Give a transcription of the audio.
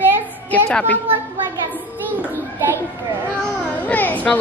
Gift happy. This looks like a stinky diaper. It smells.